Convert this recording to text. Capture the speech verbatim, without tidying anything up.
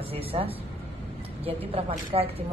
Μαζί σας, γιατί πραγματικά εκτιμώ.